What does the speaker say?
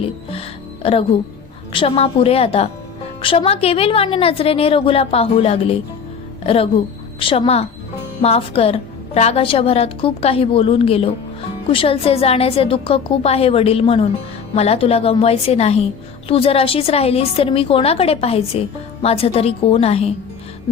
रघु, क्षमा, पुरे आता. क्षमा केविलवाण्या नजरेने रघुला पाहू लागले. रघु, क्षमा, माफ कर. रागाच्या भरात खूप काही बोलून गेलो. कुशलचे जाण्याचे दुःख खूप आहे वडील म्हणून. मला तुला गमवायचे नाही. तू जर अशीच राहिलीस तर मी कोणाकडे पाहायचे? माझं तरी कोण आहे?